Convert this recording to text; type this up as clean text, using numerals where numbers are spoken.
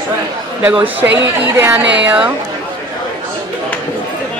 There goes Shay and E down there.